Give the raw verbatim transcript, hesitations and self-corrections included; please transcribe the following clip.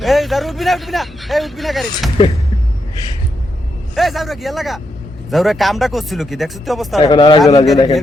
এই জারু, উঠবি না, উঠবি না, এই উঠবি না গাড়ি। এই জারুরা, গিয়া লাগা। জারুরা কামটা করছিল কি দেখছো তো অবস্থা? এখন আরেকজন আসবে, দেখেন।